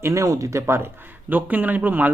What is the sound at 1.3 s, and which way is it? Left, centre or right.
Speech, right.